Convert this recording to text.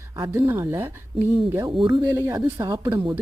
அதனால நீங்கள் ஒரு வேளையாவது சாப்பிடும் போது.